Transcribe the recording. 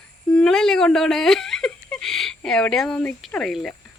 നിങ്ങളല്ലേ കൊണ്ടുപോണേ? എവിടെയാണെന്നൊന്നും എനിക്കറിയില്ല.